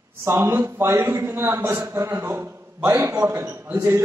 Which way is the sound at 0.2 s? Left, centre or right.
Right.